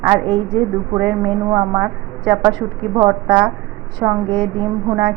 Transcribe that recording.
আর এই যে দুপুরের মেনু আমার, চাপা শুটকি ভর্তা, সঙ্গে ডিম ভুনা।